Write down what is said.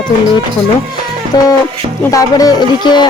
এত লেট হলো। তো তারপরে এদিকে।